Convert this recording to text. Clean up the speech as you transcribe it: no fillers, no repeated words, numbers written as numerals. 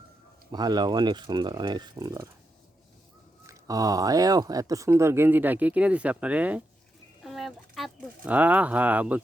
ভালো, অনেক সুন্দর, অনেক সুন্দর। এত সুন্দর গেঞ্জিটা কে কিনে দিছে আপনারে? আমার আব্বু। আহা, আব্বু।